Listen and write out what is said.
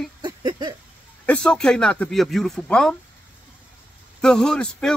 It's okay not to be a beautiful bum. The hood is filled.